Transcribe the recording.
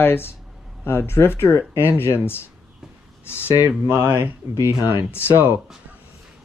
Guys, Drifter engines saved my behind. So